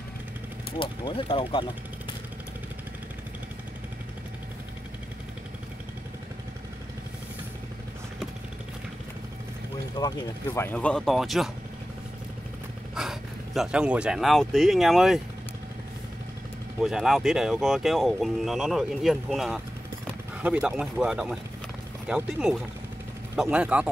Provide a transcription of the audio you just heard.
Ui, rối hết cả đầu cần rồi. Ui, các bác nhìn này, cái vảy nó vỡ to chưa? Giờ chắc ngồi giải lao tí anh em ơi. Ngồi giải lao tí để có cái ổ nó yên yên, không là nó bị động này, vừa động này kéo tít mù rồi. Động cái là cá to.